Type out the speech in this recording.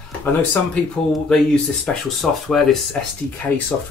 I know some people, they use this special software, this SDK software.